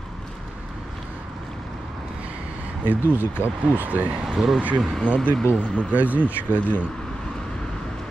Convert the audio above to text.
Иду за капустой. Короче, надыбал магазинчик один.